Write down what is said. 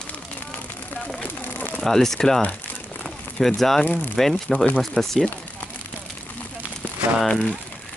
Alles klar. Ich würde sagen, wenn nicht noch irgendwas passiert, dann